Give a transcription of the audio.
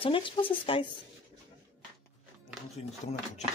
So next process, guys.